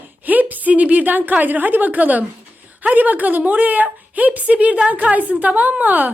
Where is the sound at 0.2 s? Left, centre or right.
Right.